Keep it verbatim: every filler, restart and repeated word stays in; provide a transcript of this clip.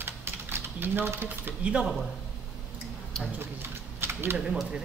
Inner text. Inner가 뭐야? 안쪽이지. 여기다 넣으면 어떻게 돼?